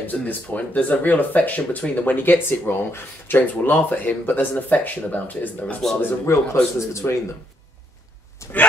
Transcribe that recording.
At this point, there's a real affection between them. When he gets it wrong, James will laugh at him, but there's an affection about it, isn't there, as well? There's a real closeness between them.